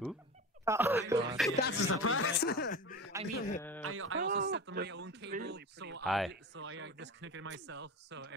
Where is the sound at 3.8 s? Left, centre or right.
Right.